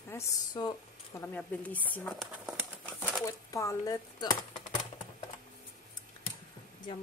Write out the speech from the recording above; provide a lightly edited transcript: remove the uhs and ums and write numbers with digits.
Adesso con la mia bellissima wet palette andiamo.